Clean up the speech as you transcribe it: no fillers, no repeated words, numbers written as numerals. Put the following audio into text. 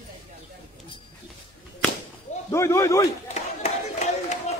দুই, দুই, দুই।